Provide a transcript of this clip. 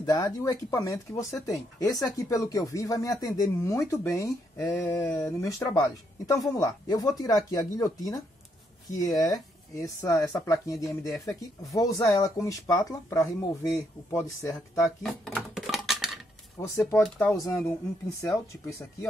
E o equipamento que você tem. Esse aqui, pelo que eu vi, vai me atender muito bem nos meus trabalhos. Então vamos lá. Eu vou tirar aqui a guilhotina, que é essa plaquinha de MDF aqui. Vou usar ela como espátula para remover o pó de serra que está aqui. Você pode estar usando um pincel, tipo esse aqui,